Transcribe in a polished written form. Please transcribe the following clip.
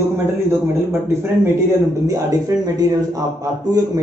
ఒక మెటల్, ఇది ఒక metal, but different material ఉంటుంది. ఆ డిఫరెంట్ మెటీరియల్స్, ఆ టూ యొక్క.